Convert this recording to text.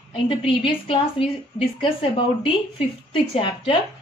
In the previous class we discussed about the fifth chapter.